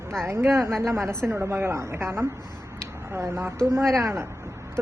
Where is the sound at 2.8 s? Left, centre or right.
Right.